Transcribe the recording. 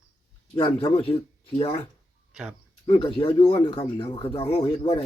ย่านสมาชิกเสีย ครับ มันก็เสียอยู่วันนะครับนะว่าเขาเจ้าเฮาเฮ็ดบ่ได้